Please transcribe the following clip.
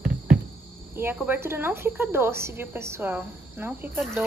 E a cobertura não fica doce, viu, pessoal? Não fica doce.